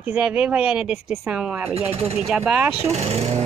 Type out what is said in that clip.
Quiser ver, vai aí na descrição aí do vídeo abaixo.